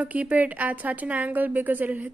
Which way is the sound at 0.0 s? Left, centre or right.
Centre.